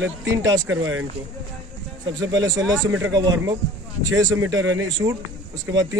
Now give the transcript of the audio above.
तीन टास्क करवाए इनको। सबसे पहले 1600 मीटर का warm up, 600 metre running shoot, उसके बाद।